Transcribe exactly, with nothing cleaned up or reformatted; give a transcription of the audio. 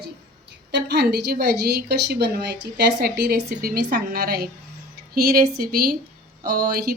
तर फांदीची भाजी कशी बनवायची त्यासाठी रेसिपी मी सांगणार आहे. ही रेसिपी ही.